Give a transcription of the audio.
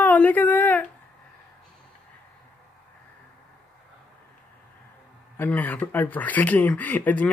Look at that! I think I broke the game. I think.